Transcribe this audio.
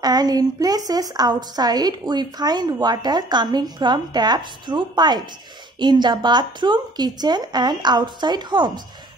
And in places outside we find water coming from taps through pipes in the bathroom, kitchen and outside homes.